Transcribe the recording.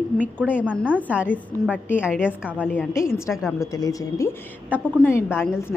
మీకు కూడా ఏమన్నా శారీస్ని బట్టి ఐడియాస్ కావాలి అంటే ఇన్స్టాగ్రామ్లో తెలియజేయండి. తప్పకుండా నేను బ్యాంగిల్స్.